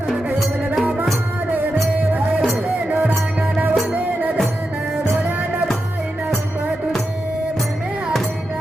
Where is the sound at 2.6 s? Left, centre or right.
Right.